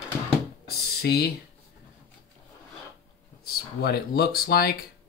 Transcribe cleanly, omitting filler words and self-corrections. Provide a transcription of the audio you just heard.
See, that's what it looks like.